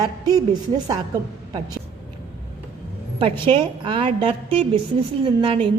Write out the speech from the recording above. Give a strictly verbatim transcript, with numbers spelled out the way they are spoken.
Dirty business ആക്കും. പക്ഷേ പക്ഷേ ആ ഡർട്ടി ബിസിനസ്സിൽ നിന്നാണ്.